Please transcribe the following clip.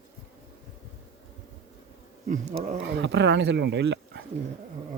അപ്പുറം റാണി സ്ഥലമുണ്ടോ? ഇല്ല.